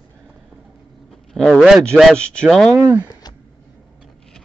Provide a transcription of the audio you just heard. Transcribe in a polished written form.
All right, Josh Jung.